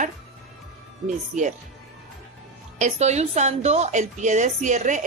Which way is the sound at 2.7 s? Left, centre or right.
Right.